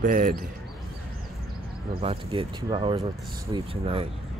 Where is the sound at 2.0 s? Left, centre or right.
Right.